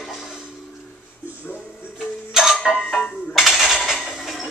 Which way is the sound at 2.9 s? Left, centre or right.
Centre.